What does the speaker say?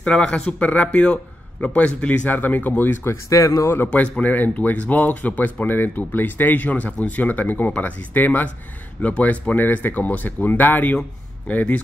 Trabaja súper rápido, lo puedes utilizar también como disco externo, lo puedes poner en tu Xbox, lo puedes poner en tu PlayStation, o sea, funciona también como para sistemas, lo puedes poner como secundario, disco.